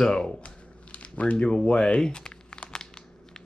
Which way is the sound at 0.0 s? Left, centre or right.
Centre.